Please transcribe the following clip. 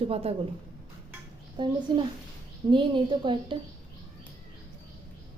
পাতাগুলো। তাই আমি বলছি না, নিয়ে নেই তো কয়েকটা।